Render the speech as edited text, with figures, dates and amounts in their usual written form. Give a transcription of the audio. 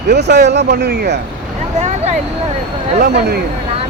விவசாயம் எல்லாம் பண்ணுவீங்க? விவசாயம் இல்லை. எல்லாம் பண்ணுவீங்க. நான்.